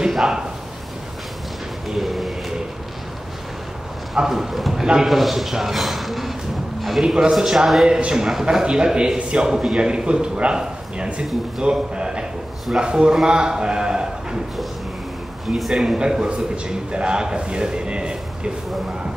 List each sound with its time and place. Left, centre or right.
0.1 s speech: centre
1.9 s a sound: centre
4.1 s a man's voice: centre
15.4 s a man's voice: centre
16.0 s a man's voice: centre